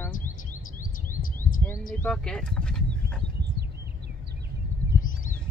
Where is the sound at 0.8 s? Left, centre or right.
Left.